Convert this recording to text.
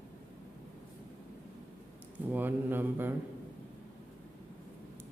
One number.